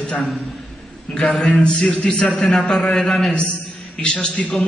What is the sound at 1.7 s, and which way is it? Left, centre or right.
Music, centre.